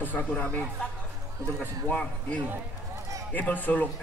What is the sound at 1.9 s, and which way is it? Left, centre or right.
A man's voice, left.